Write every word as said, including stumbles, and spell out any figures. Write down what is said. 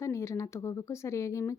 ನೀರನ್ನು ತಗೋಬೇಕು. ಸರಿಯಾಗಿ ಮಿಕ್ಸ್.